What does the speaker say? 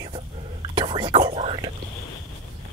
To record.